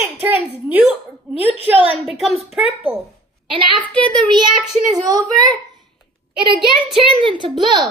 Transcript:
It turns neutral and becomes purple. And after the reaction is over, it again turns into blue.